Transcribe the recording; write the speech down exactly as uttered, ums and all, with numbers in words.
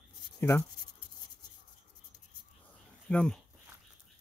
いらん？いらんの？